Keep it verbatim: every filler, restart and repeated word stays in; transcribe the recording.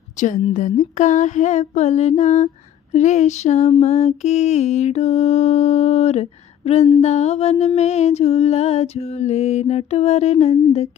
चंदन का है पलना रेशम की डोर, वृंदावन में झूला झूले नटवर नंद।